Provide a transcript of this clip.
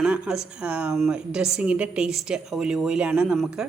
ഡ്രസ്സിങ്ങിന്റെ taste olive ഓയിലാണ് നമുക്ക്.